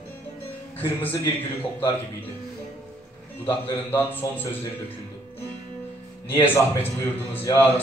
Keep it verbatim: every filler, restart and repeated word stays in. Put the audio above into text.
Kırmızı bir gülü koklar gibiydi. Dudaklarından son sözleri döküldü. Niye zahmet buyurdunuz ya?